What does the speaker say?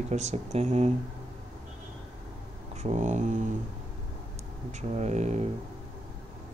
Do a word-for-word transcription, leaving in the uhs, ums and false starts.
कर सकते हैं। Chrome drive.